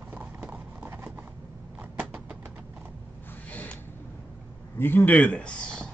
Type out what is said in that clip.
You can do this.